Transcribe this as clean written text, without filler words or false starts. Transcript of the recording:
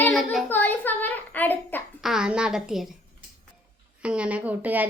Cauliflower അടുത്ത. ആ, നടത്തിയത്. അങ്ങനെ കൂട്ടുകാർ.